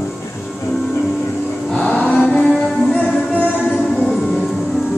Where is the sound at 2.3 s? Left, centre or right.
Centre.